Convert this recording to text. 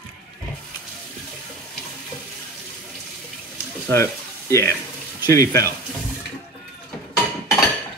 So, yeah, chili fowl.